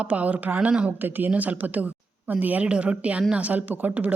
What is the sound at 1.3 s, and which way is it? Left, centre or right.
A woman's voice, right.